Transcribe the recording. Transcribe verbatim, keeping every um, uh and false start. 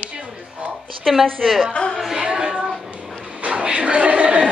してます。